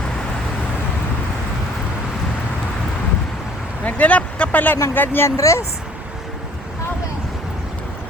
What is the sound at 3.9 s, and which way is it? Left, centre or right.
Speech, left.